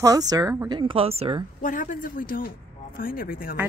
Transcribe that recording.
Closer. We're getting closer. What happens if we don't find everything on the